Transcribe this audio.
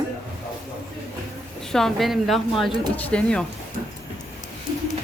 Şu an benim lahmacun içleniyor.